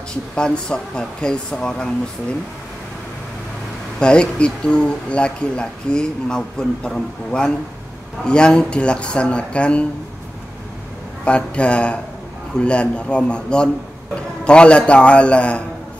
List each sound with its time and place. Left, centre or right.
0.4 s speech: centre
4.0 s speech: centre
11.2 s a man's voice: centre